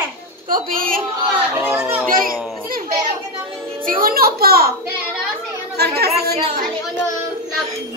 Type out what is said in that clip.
Kobe. Oh. Si Uno po. Karga si Uno. Uno.